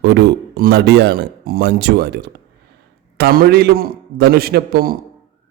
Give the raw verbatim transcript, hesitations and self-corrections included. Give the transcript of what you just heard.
ഒരു നടിയാണ് മഞ്ജു വാര്യർ. തമിഴിലും ധനുഷിനൊപ്പം.